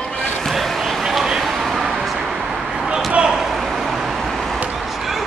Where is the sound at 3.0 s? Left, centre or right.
Centre.